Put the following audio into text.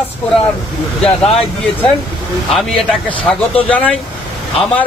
করার যা রায় দিয়েছেন, আমি এটাকে স্বাগত জানাই। আমার।